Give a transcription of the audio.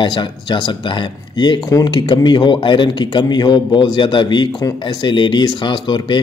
जा सकता है। ये खून की कमी हो, आयरन की कमी हो, बहुत ज़्यादा वीक हो, ऐसे लेडीज़ ख़ास तौर पे।